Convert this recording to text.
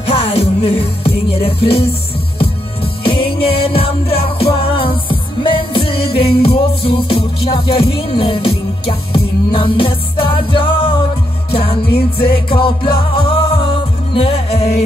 Här och nu, ingen repris, ingen andra chans. Men tiden går så fort, knappt jag hinner vinka innan nästa dag. Kan inte koppla av, nej.